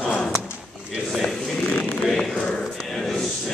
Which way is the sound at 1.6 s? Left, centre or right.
Left.